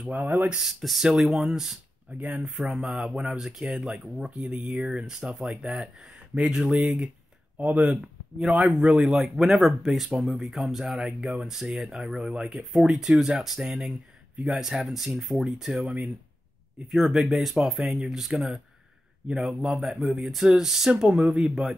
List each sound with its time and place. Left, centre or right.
0.1 s speech: right
0.6 s speech: centre
2.1 s speech: right
2.4 s speech: centre
6.3 s speech: right
6.6 s speech: centre
7.5 s speech: right; by 15.8 s centre
15.8 s speech: right
16.9 s speech: centre